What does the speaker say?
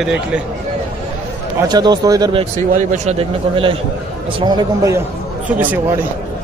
देख ले। अच्छा दोस्तों, इधर भी एक सही वाली बछड़ा देखने को मिले। अस्सलाम वालेकुम भैया, सुबह से वाड़ी।